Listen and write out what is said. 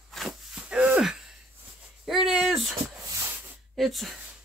Ugh. Here it is. It's